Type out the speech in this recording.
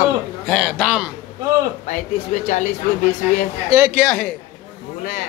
হ্যাঁ, দাম? 35 रुपये, 40 रुपये, 20 रुपये। ये क्या है? भुना है।